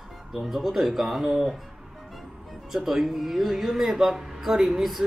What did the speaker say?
どん底というか、ちょっと夢ばっかり見す